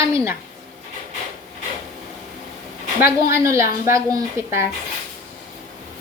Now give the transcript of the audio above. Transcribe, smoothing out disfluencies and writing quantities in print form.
Na. Bagong ano lang, bagong pitas.